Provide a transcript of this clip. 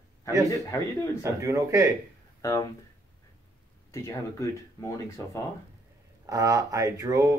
How are you doing, sir? I'm doing okay. Did you have a good morning so far? I drove.